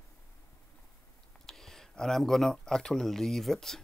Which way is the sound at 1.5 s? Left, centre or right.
Centre.